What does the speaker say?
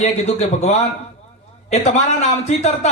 કીધું કે ભગવાન, એ તમારા નામથી તરતા.